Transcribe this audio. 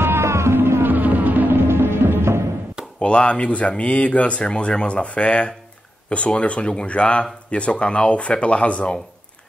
Olá, amigos e amigas, irmãos e irmãs na fé. Eu sou Anderson de Ogunjá e esse é o canal Fé pela Razão.